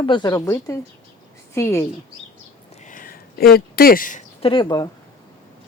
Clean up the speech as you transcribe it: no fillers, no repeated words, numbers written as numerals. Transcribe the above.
Треба зробити з цією. Теж треба.